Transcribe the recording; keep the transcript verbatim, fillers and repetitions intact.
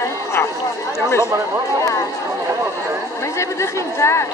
Maar ze hebben er geen daar.